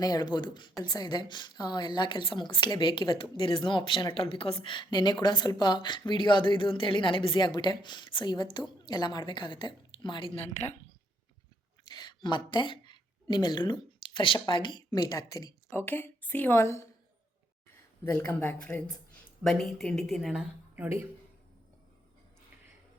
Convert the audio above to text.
ಹೇಳ್ಬೋದು. ಕೆಲಸ ಇದೆ, ಎಲ್ಲ ಕೆಲಸ ಮುಗಿಸ್ಲೇಬೇಕಿವತ್ತು. There is no option at all, because ನಿನ್ನೆ ಕೂಡ ಸ್ವಲ್ಪ ವೀಡಿಯೋ ಅದು ಇದು ಅಂತೇಳಿ ನಾನೇ ಬ್ಯುಸಿ ಆಗಿಬಿಟ್ಟೆ. ಸೊ ಇವತ್ತು ಎಲ್ಲ ಮಾಡಬೇಕಾಗತ್ತೆ. ಮಾಡಿದ ನಂತರ ಮತ್ತೆ ನಿಮ್ಮೆಲ್ಲರೂ ಫ್ರೆಶಪ್ ಆಗಿ ಮೀಟ್ ಆಗ್ತೀನಿ. Okay, see all. Welcome back, friends. ಬನ್ನಿ, ತಿಂಡಿ ತಿನ್ನೋಣ. ನೋಡಿ.